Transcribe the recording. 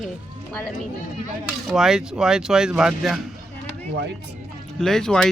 मला मी वाईच वाईच वाईच भात द्या. लईच वाईच.